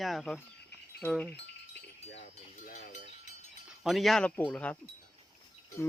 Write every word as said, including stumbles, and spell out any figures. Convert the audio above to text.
หญ้าเขา เออ ปลูกหญ้าแพงกูล่าไว้ อ๋อนี่หญ้าเราปลูกเหรอครับ